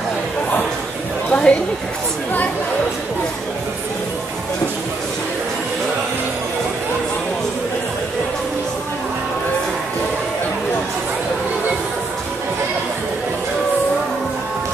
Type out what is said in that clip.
Բա էլի գցի։